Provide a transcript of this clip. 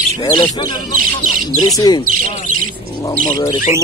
7000 مدريسين. اللهم بارك.